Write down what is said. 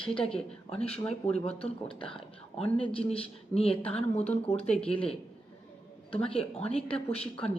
সেটাকে অনেক সময় পরিবর্তন করতে হয়। অন্যের জিনিস নিয়ে তার মতন করতে গেলে তোমাকে অনেকটা প্রশিক্ষণ।